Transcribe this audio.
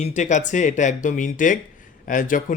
Intact আছে, এটা একদম ইনটেক। যখন